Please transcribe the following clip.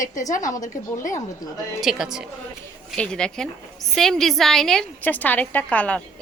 দেখতে চান আমাদেরকে বললে আমরা দিয়ে দেবো। ঠিক আছে, এই যে দেখেন সেম ডিজাইনের জাস্ট আরেকটা কালার।